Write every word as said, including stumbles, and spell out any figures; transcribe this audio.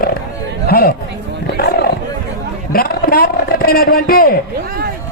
Hello, డ్రాలో నాలుగో జత అయినటువంటి.